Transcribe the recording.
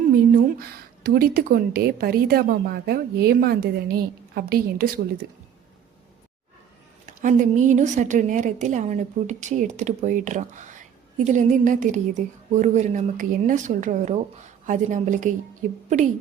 மீனும் துடித்து கொண்டே பரிதாபமாக ஏமாந்ததனே அப்படி என்று சொல்லுது. அந்த மீனும் சற்று நேரத்தில் அவனை பிடிச்சி எடுத்துகிட்டு போயிடுறான். இதுலேருந்து என்ன தெரியுது? ஒருவர் நமக்கு என்ன சொல்கிறாரோ அது நம்மளுக்கு எப்படி